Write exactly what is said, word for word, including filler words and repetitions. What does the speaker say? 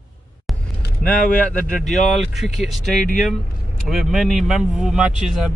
Now we're at the Dadyal Cricket Stadium, where many memorable matches have